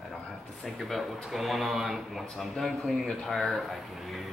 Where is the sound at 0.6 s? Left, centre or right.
Centre.